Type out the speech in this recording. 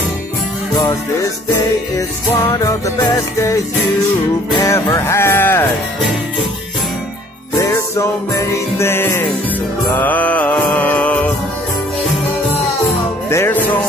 'Cause this day is one of the best days you've ever had. There's so many things to love. There's so